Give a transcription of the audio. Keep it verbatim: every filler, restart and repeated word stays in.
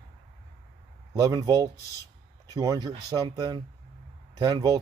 eleven volts, two hundred something, ten volts.